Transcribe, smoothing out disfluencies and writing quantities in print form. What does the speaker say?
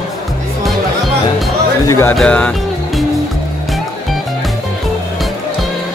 Ya, ini juga ada.